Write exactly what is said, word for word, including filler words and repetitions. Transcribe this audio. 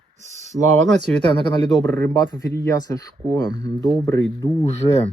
Слава нації, вітаю на каналі Добрий Рембат, в ефірі я, Сашко. Добрий дуже.